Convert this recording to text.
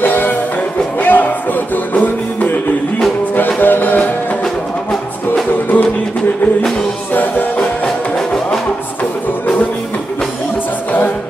Lóní gèlè yìí o. Lóní gèlè yìí o. Lóní gèlè yìí.